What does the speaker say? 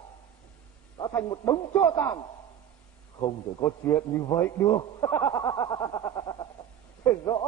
Đã thành một đống tro tàn. Không thể có chuyện như vậy được. Rõ.